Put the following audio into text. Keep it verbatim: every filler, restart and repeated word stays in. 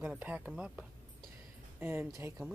Gonna pack 'em up and take 'em.